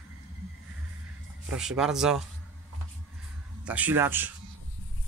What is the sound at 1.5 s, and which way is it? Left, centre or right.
Speech, centre.